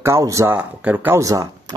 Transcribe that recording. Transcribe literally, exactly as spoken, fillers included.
Causar, eu quero causar.